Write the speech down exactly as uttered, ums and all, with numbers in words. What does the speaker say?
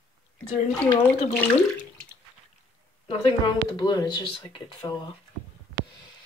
Is there anything wrong with the balloon? Nothing wrong with the balloon. It's just like it fell off.